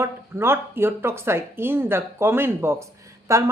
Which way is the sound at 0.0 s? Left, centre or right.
Right.